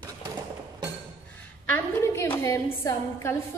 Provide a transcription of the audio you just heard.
I'm going to give him some colorful